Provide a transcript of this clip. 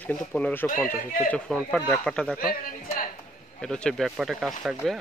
কিন্তু 1550। এটা হচ্ছে front part, back পার্টটা দেখো, এটা হচ্ছে ব্যাক পার্টে কাজ থাকবে।